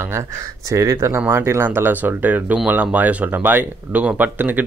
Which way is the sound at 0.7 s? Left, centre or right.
Right.